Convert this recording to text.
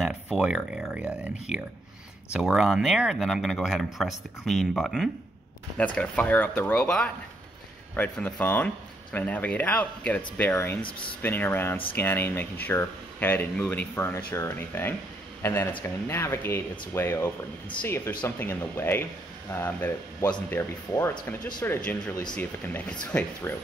That foyer area in here. So we're on there, and then I'm going to go ahead and press the clean button. That's going to fire up the robot right from the phone. It's going to navigate out, get its bearings, spinning around, scanning, making sure, hey, I didn't move any furniture or anything. And then it's going to navigate its way over. And you can see if there's something in the way that it wasn't there before, it's going to just sort of gingerly see if it can make its way through.